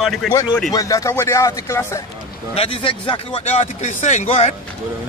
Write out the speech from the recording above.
Adequate clothing. Well, that's what the article said. That is exactly what the article is saying. Go ahead.